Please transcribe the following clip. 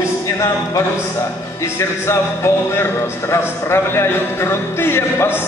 Пусть не нам паруса и сердца в полный рост расправляют крутые.